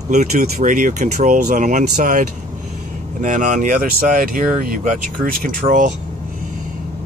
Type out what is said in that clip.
Bluetooth radio controls on one side, and then on the other side here you've got your cruise control.